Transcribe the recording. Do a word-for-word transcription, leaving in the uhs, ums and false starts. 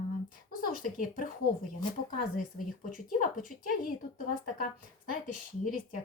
Ну, знову ж таки, приховує, не показує своїх почуттів, а почуття є, і тут у вас така, знаєте, щирість.